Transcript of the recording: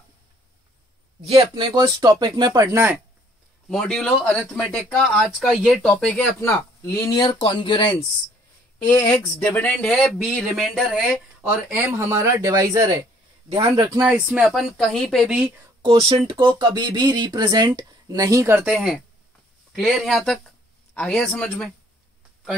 ये अपने को इस टॉपिक में पढ़ना है। मॉड्यूलो अरिथमेटिक का आज का ये टॉपिक है अपना linear congruence. A x dividend है, बी रिमाइंडर है और एम हमारा डिवाइजर है। ध्यान रखना इसमें अपन कहीं पे भी कोशेंट को कभी भी रिप्रेजेंट नहीं करते हैं। क्लियर यहां तक आ गया समझ में?